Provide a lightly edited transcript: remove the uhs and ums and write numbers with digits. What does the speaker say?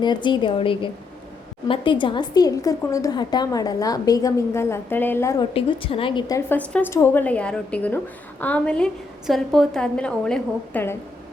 Energy ಇದೆ ಅವಳಿಗೆ. ಮತ್ತು ಜಾಸ್ತಿ ಎಲ್ಲಿ ಕರ್ಕೊಂಡೋದ್ರೂ ಹಠ ಮಾಡಲ್ಲ, ಬೇಗ ಮಿಂಗಲ್ ಆಗ್ತಾಳೆ, ಎಲ್ಲರೊಟ್ಟಿಗೂ ಚೆನ್ನಾಗಿರ್ತಾಳೆ. ಫಸ್ಟ್ ಫಸ್ಟ್ ಹೋಗಲ್ಲ ಯಾರೊಟ್ಟಿಗೂ, ಆಮೇಲೆ ಸ್ವಲ್ಪ ಹೊತ್ತಾದಮೇಲೆ ಅವಳೇ ಹೋಗ್ತಾಳೆ.